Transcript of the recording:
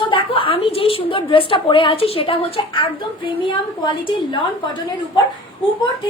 তো দেখো, আমি যেই সুন্দর ড্রেসটা পরে আছি সেটা হচ্ছে একদম প্রিমিয়াম কোয়ালিটির লন কটনের উপর। উপর।